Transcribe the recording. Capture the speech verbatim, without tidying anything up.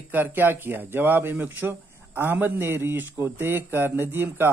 कर क्या किया? जवाब अमिक छु, अहमद ने रीछ को देखकर नदीम का।